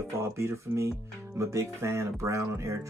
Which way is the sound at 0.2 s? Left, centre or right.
Right.